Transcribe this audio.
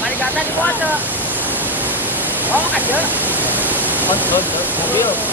Marigata dibawa teu? Oh, ka dieu. Mobil.